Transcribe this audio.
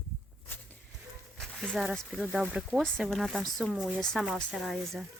Зараз піду до абрикоси, вона там сумує, сама в сараї.